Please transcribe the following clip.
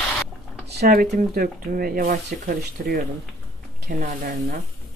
Şerbetimi döktüm ve yavaşça karıştırıyorum kenarlarına.